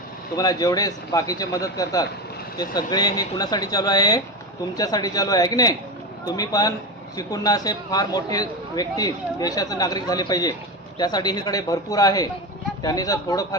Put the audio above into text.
तुम्हाला जेवढे बाकीचे मदत करतात ते सगळे हे कुणासाठी चालू आहे? तुमच्यासाठी चालू आहे की नाही? तुम्ही पण शिकून ना असे फार मोठे व्यक्ती, देशाचे नागरिक झाले पाहिजे. त्यासाठी हिकडे भरपूर आहे. त्यांनी जर थोडंफार.